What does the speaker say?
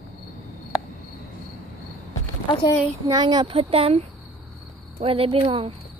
Okay, now I'm going to put them where they belong.